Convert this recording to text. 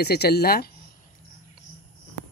से चल रहा।